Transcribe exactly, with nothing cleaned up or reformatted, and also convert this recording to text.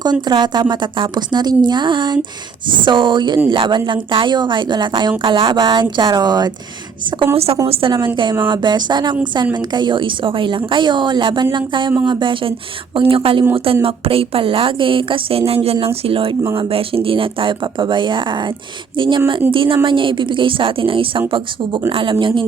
Kontrata, matatapos na rin yan. So, yun, laban lang tayo kahit wala tayong kalaban. Charot. So, kumusta, kumusta naman kayo, mga besh? Sana kung saan man kayo is okay lang kayo. Laban lang tayo, mga besh. And huwag nyo kalimutan mag-pray palagi kasi nandyan lang si Lord, mga besh. Hindi na tayo papabayaan. Hindi, niya, hindi naman niya ibibigay sa atin ang isang pagsubok na alam niyang hindi.